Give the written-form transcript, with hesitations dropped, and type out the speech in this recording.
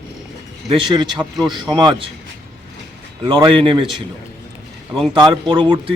দেশের ছাত্র সমাজ লড়াইয়ে নেমেছিল এবং তার পরবর্তী।